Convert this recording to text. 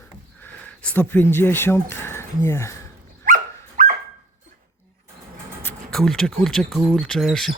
150, nie. Kurczę, kurczę, kurczę.